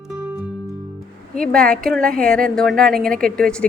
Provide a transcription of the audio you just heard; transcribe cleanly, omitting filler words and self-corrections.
ഈ ബാക്കിലുള്ള ഹെയർ എന്തുകൊണ്ടാണ് ഇങ്ങനെ കെട്ടിവെച്ചിരിക്കുന്നത്?